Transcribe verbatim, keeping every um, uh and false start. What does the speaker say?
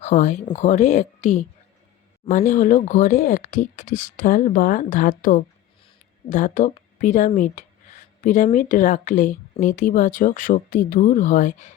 হয়। ঘরে একটি মানে হলো ঘরে একটি ক্রিস্টাল বা ধাতব ধাতব পিরামিড পিরামিড রাখলে নেতিবাচক শক্তি দূর হয়।